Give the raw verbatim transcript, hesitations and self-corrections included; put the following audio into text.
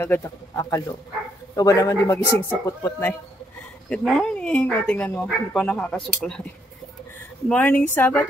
Agad akalo. Ikaw ba naman di magising sa putput na eh. Good morning! O, tingnan mo, hindi pa nakakasuklay. Good morning, Sabbath.